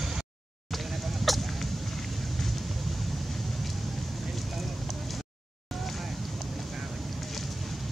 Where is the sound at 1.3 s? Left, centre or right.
Centre.